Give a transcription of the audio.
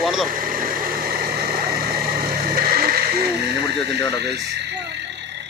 മീനെ പിടിച്ച് വെച്ചിട്ടുണ്ട് കേട്ടോ ഗൈസ്.